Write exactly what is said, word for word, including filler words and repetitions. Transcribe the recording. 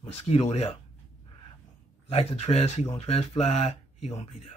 Mosquito there. Like to dress, he gonna dress fly, he gonna be there.